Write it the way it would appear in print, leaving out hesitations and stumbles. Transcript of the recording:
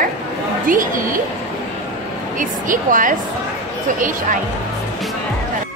DE is equals to HI.